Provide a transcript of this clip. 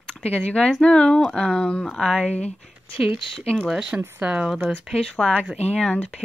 Because you guys know I teach English, and so those page flags and